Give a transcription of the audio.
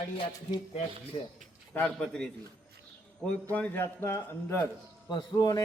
ગાડી આખી પેક છે તાડપત્રીથી. કોઈ પણ જાતના અંદર પશુઓને.